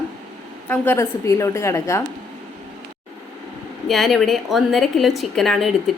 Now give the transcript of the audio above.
നമുക്ക് റെസിപ്പിയിലോട്ട് കടക്കാം. ഞാനിവിടെ 1.5 കിലോ ചിക്കനാണ്.